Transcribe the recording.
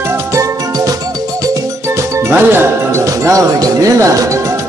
Vaya con los helados de canela.